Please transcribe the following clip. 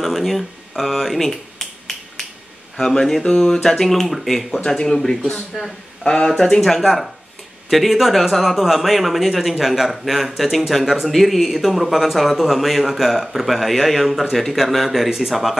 Namanya ini hamanya itu cacing kok cacing lumbricus? Cacing jangkar. Jadi itu adalah salah satu hama yang namanya cacing jangkar. Nah, cacing jangkar sendiri itu merupakan salah satu hama yang agak berbahaya yang terjadi karena dari sisa pakan.